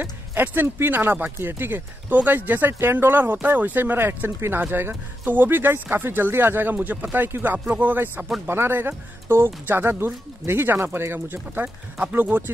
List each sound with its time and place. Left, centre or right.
0.0 s speech: right